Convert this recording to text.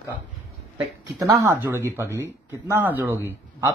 कितना हाथ जोड़ेगी पगली, कितना हाथ जोड़ोगी आप?